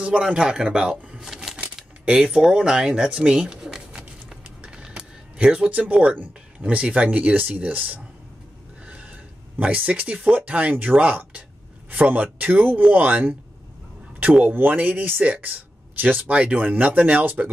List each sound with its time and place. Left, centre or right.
0.0 s a man's voice: centre
1.2 s typewriter: centre
2.0 s speech: centre
4.6 s a sound: centre
5.7 s speech: right
8.8 s a sound: right
10.3 s speech: right
14.4 s speech: right
16.2 s speech: right